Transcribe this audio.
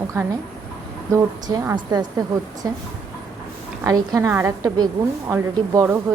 ওখানে ধরছে, আস্তে আস্তে হচ্ছে। আর এখানে আর একটা বেগুন অলরেডি বড় হয়ে।